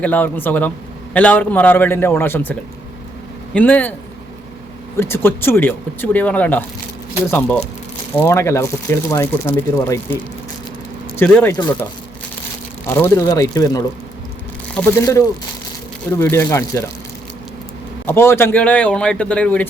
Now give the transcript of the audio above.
എല്ലാവർക്കും സ്വാഗതം. എല്ലാവർക്കും മറാർ വേൾഡിന്റെ ഓണാശംസകൾ. ഇന്ന് ഒരു കൊച്ചു വീഡിയോ പറഞ്ഞാൽ വേണ്ട, ഈ ഒരു സംഭവം ഓണക്കല്ല, അപ്പോൾ കുട്ടികൾക്ക് വാങ്ങിക്കൊടുക്കാൻ പറ്റിയൊരു വെറൈറ്റി, ചെറിയ റേറ്റ് ഉള്ളൂ കേട്ടോ, 60 രൂപ റേറ്റ് വരുന്നുള്ളൂ. അപ്പോൾ ഇതിന്റെ ഒരു വീഡിയോ ഞാൻ കാണിച്ചു തരാം. അപ്പോൾ ചങ്കുകളെ, ഓണായിട്ട് എന്തെങ്കിലും വീഡിയോ.